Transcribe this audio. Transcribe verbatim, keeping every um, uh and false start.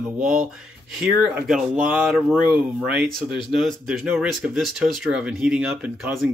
The wall here, I've got a lot of room, right? So there's no there's no risk of this toaster oven heating up and causing